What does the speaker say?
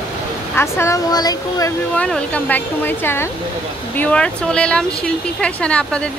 আসসালামু আলাইকুম everyone, welcome back to my channel. Viewer, চলে এলাম শিল্পী ফ্যাশনে আপনাদের।